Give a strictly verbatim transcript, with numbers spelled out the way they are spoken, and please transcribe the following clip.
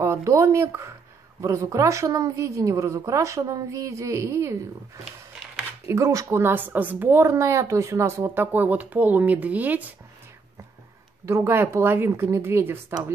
Домик в разукрашенном виде, не в разукрашенном виде. И игрушка у нас сборная, то есть у нас вот такой вот полумедведь. Другая половинка медведя вставляется.